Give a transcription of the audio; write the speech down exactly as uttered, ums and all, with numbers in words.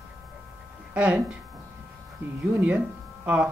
and union of.